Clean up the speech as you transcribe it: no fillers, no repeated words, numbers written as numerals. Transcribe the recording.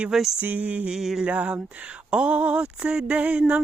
Весілля. О, цей день нам.